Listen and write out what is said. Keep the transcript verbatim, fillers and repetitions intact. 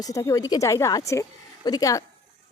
বসে থাকি। ওইদিকে জায়গা আছে, ওইদিকে।